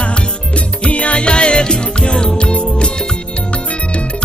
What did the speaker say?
Iran ya eghian ọviẹn o.